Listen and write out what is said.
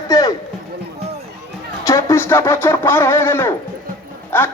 24টা বছর পার হয়ে গেল।